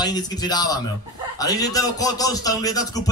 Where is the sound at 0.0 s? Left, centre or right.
Centre.